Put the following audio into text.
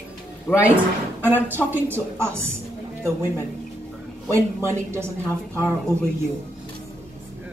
Right? And I'm talking to us, the women, when money doesn't have power over you.